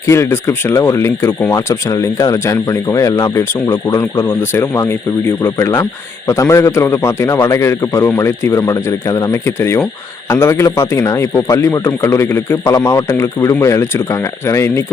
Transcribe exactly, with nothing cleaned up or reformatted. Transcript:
கீழே டிஸ்கிரிப்ஷனில் ஒரு லிங்க் இருக்கும், WhatsApp channel link, அதில் ஜாயின் பண்ணிக்கோங்க. எல்லா அப்டேட்ஸும் உங்களுக்கு உடனுக்குடன் வந்து சேரும். வாங்க, இப்போ வீடியோக்குள்ளே போயிடலாம். இப்போ தமிழகத்தில் வந்து பார்த்தீங்கன்னா வடகிழக்கு பருவமழை தீவிரம் அடைஞ்சிருக்கு, அது நமக்கே தெரியும். அந்த வகையில் பார்த்தீங்கன்னா இப்போ பள்ளி மற்றும் கல்லூரிகளுக்கு பல மாவட்டங்களுக்கு விடுமுறை அளிச்சிருக்காங்க. ஏன்னா இன்னைக்கு.